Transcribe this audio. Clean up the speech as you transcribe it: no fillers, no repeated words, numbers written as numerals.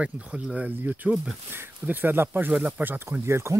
بغيت ندخل اليوتيوب ودرت في هاد la page، وهاد la page غتكون ديالكم.